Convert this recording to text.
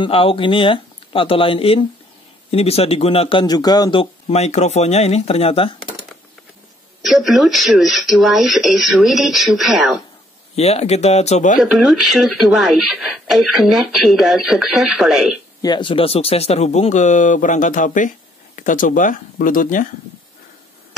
Aux ini ya, atau line in. Ini bisa digunakan juga untuk mikrofonnya ini ternyata. The Bluetooth device is ready to pair. Ya, kita coba. The Bluetooth device is connected successfully. Ya, sudah sukses terhubung ke perangkat HP. Kita coba Bluetooth-nya.